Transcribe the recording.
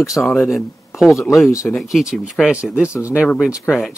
on it and pulls it loose, and it keeps you from scratching it. This one's never been scratched.